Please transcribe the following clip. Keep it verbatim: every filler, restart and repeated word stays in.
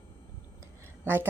ราย